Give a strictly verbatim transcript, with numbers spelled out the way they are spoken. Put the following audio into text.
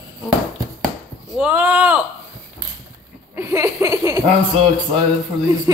Whoa! I'm so excited for these.